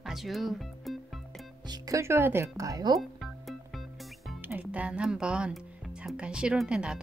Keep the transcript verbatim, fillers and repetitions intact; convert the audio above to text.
아주 식혀줘야 될까요? 일단 한번 잠깐 실온에 놔둬.